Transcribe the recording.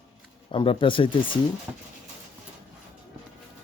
আমরা পেঁচাইতেছি।